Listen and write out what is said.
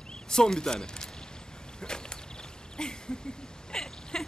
Son bir tane.